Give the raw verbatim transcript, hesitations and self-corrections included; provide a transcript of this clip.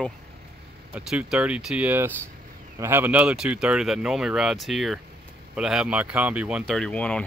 A two thirty T S, and I have another two thirty that normally rides here, but I have my Combi one thirty-one on.